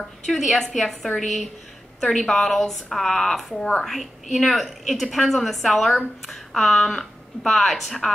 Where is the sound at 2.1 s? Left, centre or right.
Centre.